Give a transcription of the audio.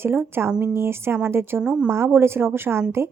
Chowmein নিয়ে এসছে আমাদের জন্য, মা বলেছিল অবশ্য আনতে।